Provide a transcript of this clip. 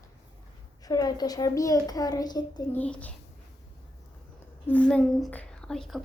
Şöyle arkadaşlar, bir iki hareket deneyek. Link. Ay, kapı.